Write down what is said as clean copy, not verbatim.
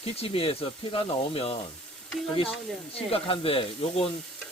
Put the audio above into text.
기침에서 피가 나오면 피가 그게 나오면, 예. 심각한데 요건.